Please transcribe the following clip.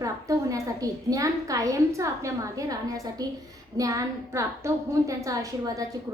प्राप्त होण्यासाठी, ज्ञान कायमचं आपल्या मागे राहण्यासाठी, ज्ञान प्राप्त होऊन त्यांचा आशीर्वादाची.